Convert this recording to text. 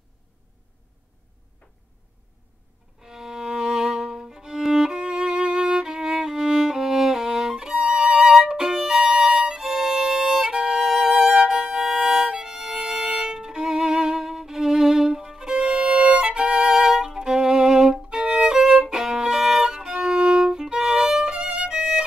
(no speech)